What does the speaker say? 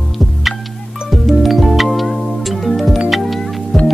(no speech)